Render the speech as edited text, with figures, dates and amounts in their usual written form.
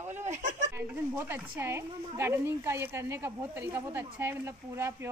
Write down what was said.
Plantation बहुत अच्छा है, गार्डनिंग का ये करने का बहुत तरीका बहुत अच्छा है, मतलब पूरा प्योर।